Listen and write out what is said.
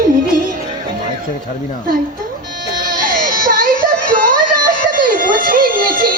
নিবি। মায়ের সঙ্গে ছাড়বি না। তাই তো তোর রাস্তা তুই বুঝিয়ে নিয়েছিস।